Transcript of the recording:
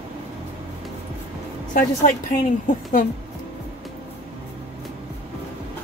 So I just like painting with them.